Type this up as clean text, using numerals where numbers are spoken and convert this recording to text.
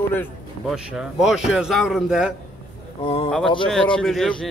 Baş e. Baş e, zaf rind e. Abi xwe ra bêjim.